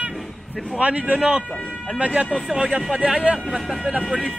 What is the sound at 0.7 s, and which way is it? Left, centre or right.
A man's voice, right.